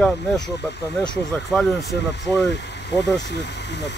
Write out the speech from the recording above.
Nešo Batanešo, zahvaljujem se na tvojoj podršci i na